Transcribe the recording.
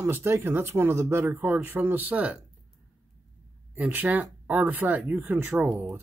Mistaken, that's one of the better cards from the set. Enchant artifact you control.